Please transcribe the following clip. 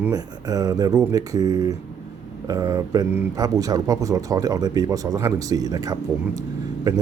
ในรูปนี้คือ เป็นพระบูชาหลวงพ่อพระโสธรที่ออกในปีพ.ศ. 2514 นะครับผมเป็น